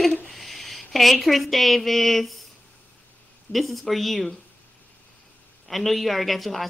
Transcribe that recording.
Hey, Chris Davis. This is for you. I know you already got your hot.